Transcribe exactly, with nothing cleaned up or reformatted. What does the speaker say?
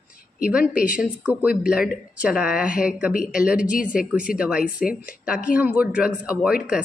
Even patients को कोई blood चढ़ाया है, कभी एलर्जीज है किसी दवाई से, ताकि हम वो ड्रग्स अवॉइड कर।